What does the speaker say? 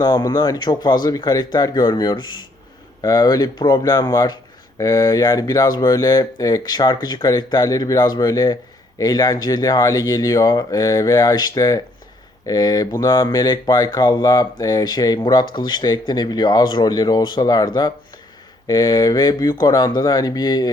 Namına hani çok fazla bir karakter görmüyoruz. Öyle bir problem var. Yani biraz böyle şarkıcı karakterleri biraz böyle eğlenceli hale geliyor. Veya işte buna Melek Baykal'la Murat Kılıç da eklenebiliyor az rolleri olsalar da. Ve büyük oranda da hani bir